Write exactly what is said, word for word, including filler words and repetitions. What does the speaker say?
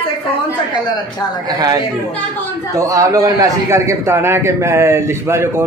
से कौन सा कलर अच्छा लगा? हाँ जी, तो आप लोगों ने मैसेज करके बताना है कि मैं लिशबा जो कौन।